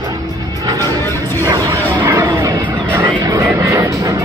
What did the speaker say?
So we're at this hotel called Lemonade Canyon.